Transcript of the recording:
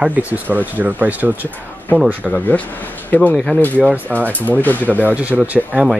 Hard disk use করা হয়েছে, যেটার প্রাইসটা হচ্ছে 1500 টাকা ভিউয়ার্স। এবং এখানে ভিউয়ার্স একটা মনিটর যেটা দেওয়া হয়েছে সেটা হচ্ছে MI।